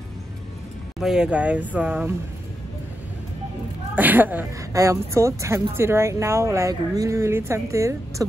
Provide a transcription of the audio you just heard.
But yeah, guys, I am so tempted right now, like really, really tempted to